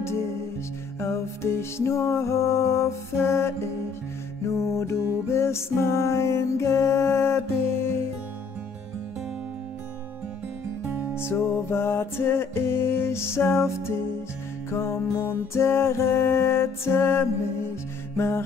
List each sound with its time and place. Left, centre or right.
0.0 s music: left
10.8 s music: right
11.1 s music: left